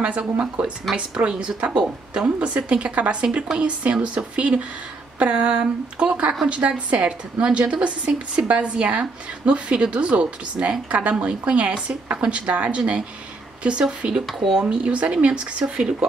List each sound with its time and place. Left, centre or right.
0.0 s a woman's voice: right
15.7 s speech: right